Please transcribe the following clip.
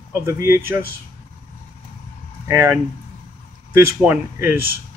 of the VHS, and this one is